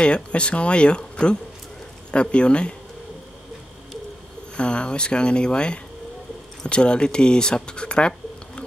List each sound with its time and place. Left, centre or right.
0.0 s speech: left
4.6 s speech: left